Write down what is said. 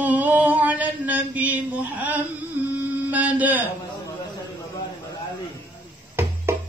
Ala Nabi Muhammad.